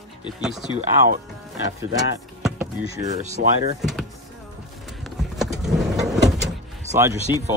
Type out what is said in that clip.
Get these two out. After that, use your slider. Slide your seat